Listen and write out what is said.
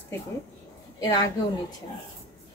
থেকে এর আগেও নিচ্ছেন।